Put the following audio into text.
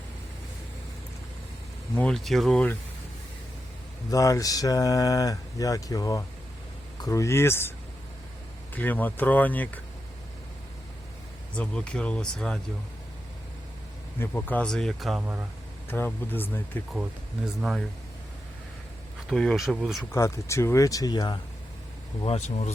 Мультируль. Дальше, як його? Круїз, кліматронік. Заблокувалось радіо. Не показує камера. Треба буде знайти код. Не знаю, хто його ще буде шукати, чи ви, чи я. Побачимо.